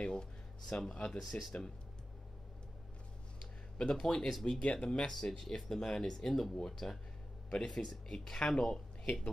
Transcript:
Or some other system. But the point is, we get the message if the man is in the water, but if he cannot hit the